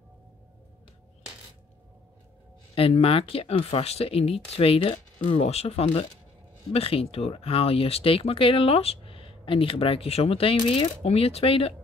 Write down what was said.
En maak je een vaste in die tweede losse van de begintoer. Haal je steekmarkeerder los en die gebruik je zometeen weer om je tweede